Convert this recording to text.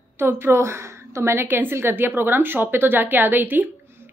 तो मैंने कैंसिल कर दिया प्रोग्राम। शॉप पे तो जाके आ गई थी।